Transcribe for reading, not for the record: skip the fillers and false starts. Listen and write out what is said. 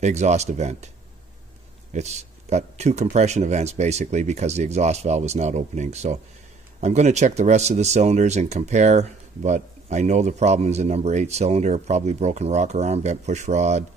exhaust event. It's got two compression events basically because the exhaust valve is not opening. So I'm going to check the rest of the cylinders and compare, but I know the problem is in number 8 cylinder, probably broken rocker arm, bent push rod.